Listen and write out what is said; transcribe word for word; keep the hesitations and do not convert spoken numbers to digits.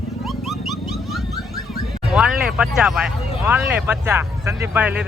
Only પચાસ ભાઈ, only પચાસ. સંદીપભાઈ લીધા.